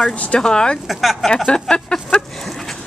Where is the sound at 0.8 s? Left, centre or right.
Centre.